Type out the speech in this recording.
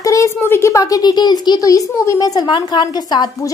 करें इस मूवी की बाकी डिटेल्स की तो इस मूवी में सलमान खान के साथ पूजा